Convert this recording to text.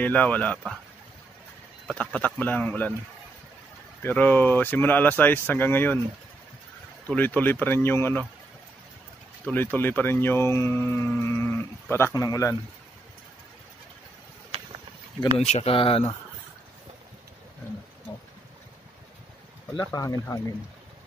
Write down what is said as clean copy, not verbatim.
Manila, wala pa. Patak-patak mo lang ang ulan. Pero simula alas 6 hanggang ngayon, tuloy-tuloy pa rin yung ano, tuloy-tuloy pa rin yung patak ng ulan. Ganun siya ka ano. Ano, oh. Wala ka hangin-hangin.